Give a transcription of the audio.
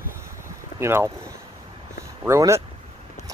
You know, ruin it.